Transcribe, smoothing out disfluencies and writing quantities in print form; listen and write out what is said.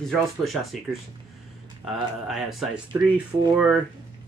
These are all split shot sneakers. I have size 3, 4,